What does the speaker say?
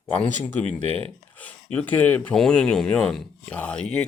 왕신급인데 이렇게 병오년이 오면 야, 이게